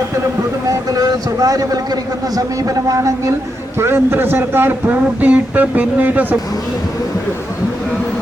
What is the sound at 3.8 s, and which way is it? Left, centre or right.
Speech, right.